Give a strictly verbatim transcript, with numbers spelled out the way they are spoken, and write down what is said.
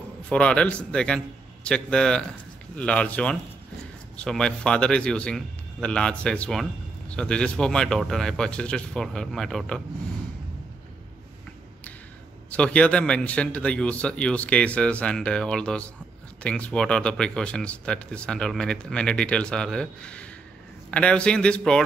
For adults, they can check the large one. So my father is using the large size one. So this is for my daughter. I purchased it for her, my daughter. So here they mentioned the use, use cases and, uh, all those things, what are the precautions that this and all, many, many details are there. And I have seen this product.